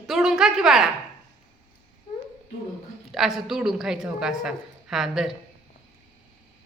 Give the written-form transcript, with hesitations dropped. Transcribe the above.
तोडून खा की बाळा. असं तोडून खायचं हो का असा? हा, धर.